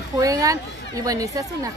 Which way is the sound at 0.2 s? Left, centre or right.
Centre.